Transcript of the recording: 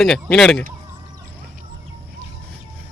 எடுங்க, மீன் எடுங்க.